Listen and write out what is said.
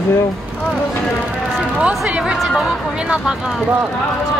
지금 무엇을 입을지 너무 고민하다가.